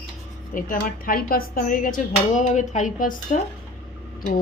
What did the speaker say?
এটা আমার থাই পাস্তা হয়ে গেছে, ঘরোয়াভাবে থাই পাস্তা। তো।